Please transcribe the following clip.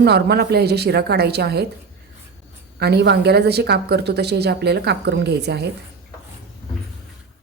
Normal आपल्या ह्याच्या शिरा काढायच्या आहेत आणि वांग्याला जसे काप करतो तसे ह्याचे आपल्याला काप करून घ्यायचे आहेत.